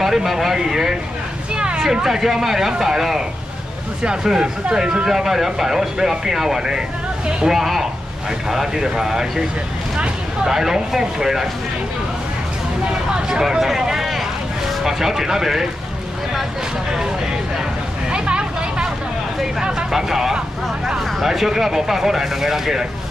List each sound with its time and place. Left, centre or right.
0.0 s speech: centre
1.5 s speech: right
4.0 s speech: centre
10.4 s speech: centre
13.1 s speech: centre
18.1 s a sound: right
19.4 s speech: centre